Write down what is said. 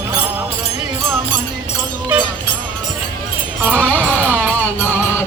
నా.